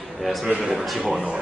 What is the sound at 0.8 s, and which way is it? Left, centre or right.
Speech, centre.